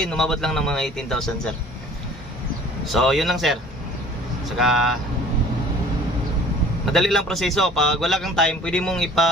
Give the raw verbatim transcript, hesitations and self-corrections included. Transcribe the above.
Umabot lang ng mga eighteen thousand, sir. So yun lang, sir. Saka madali lang proseso. Pag wala kang time, pwede mong ipa